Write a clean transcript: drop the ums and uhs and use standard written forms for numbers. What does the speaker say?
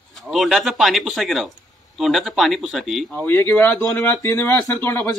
तोंडाचं पाणी पुसा की राव, तोंडाचं पाणी पुसा ती. अहो, एक वेळा, दोन वेळा, तीन वेळा सर तोंडा.